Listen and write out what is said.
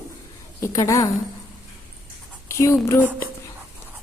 ఇక్కడ cube root.